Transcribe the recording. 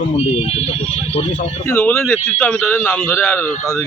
সম্বন্ধে এই অভিযোগটা করছে কর্মী সমর্থক। তৃণমূলের নেতৃত্ব, আমি তাদের নাম ধরে আর তাদের।